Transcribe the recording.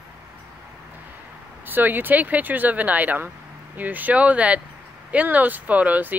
So you take pictures of an item, you show that in those photos the